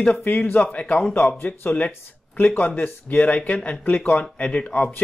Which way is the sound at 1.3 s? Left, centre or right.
Left.